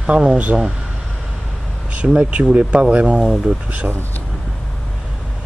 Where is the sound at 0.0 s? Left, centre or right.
Centre.